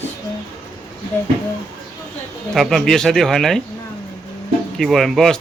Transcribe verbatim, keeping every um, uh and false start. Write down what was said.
দেখবে। তা আপনার বিয়ে শাদী হয় নাই? না, আমার বিয়ে হয়নি। কি বলেন, বয়স?